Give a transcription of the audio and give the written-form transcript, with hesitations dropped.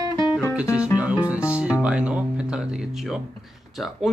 이렇게 치시면 이것은 C 마이너 penta가 되겠죠. 자,